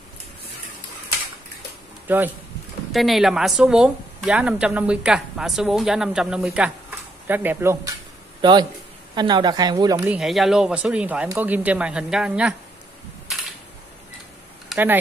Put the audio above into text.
Rồi, cái này là mã số 4, giá 550k, mã số 4 giá 550k. Rất đẹp luôn. Rồi, anh nào đặt hàng vui lòng liên hệ Zalo và số điện thoại em có ghim trên màn hình các anh nhé. Cái này.